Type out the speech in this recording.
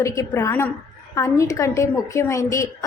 ప్రాణం అన్నిటికంటే ముఖ్యమైంది.